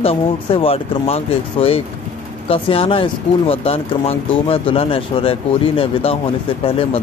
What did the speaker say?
दमोह से वार्ड क्रमांक 101 कसियाना स्कूल मतदान क्रमांक 2 में दुल्हन ऐश्वर्या कोरी ने विदा होने से पहले।